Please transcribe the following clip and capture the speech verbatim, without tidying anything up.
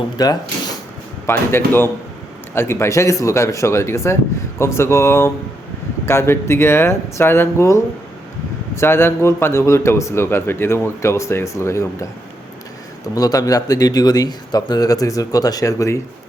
রুমটা পানিতে একদম আর কি ভাইসা গেছিলো কার্পেট সহকারে, ঠিক আছে। কমসে কম কার্পেট থেকে চার আঙ্গুল চার আঙ্গুল পানির উপরে উঠতে বসছিল কার্পেট, এরকম একটা অবস্থা হয়ে গেছিলো এই রুমটা। তো মূলত আমি রাত্রে ডিউটি করি, তো আপনাদের কাছে কিছু কথা শেয়ার করি।